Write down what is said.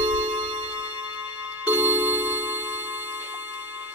(no speech)